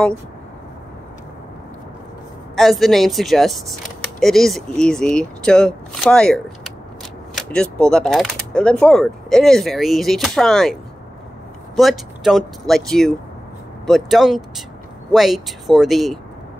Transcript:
As the name suggests, it is easy to fire. You just pull that back and then forward. It is very easy to prime. But don't wait for the